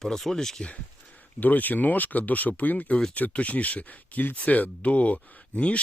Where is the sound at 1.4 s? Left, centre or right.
Left.